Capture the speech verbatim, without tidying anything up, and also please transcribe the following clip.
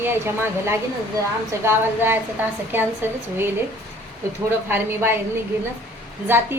यायच्या मागं लागेनच. आमचं गावाला जायचं तर असं कॅन्सलच होईल. तर थोडंफार मी बाहेर निघेनच जाती.